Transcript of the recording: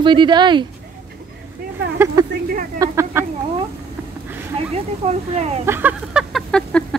Pwede da ay. Diba? Posting diha kay ako kay oh. My beautiful friend.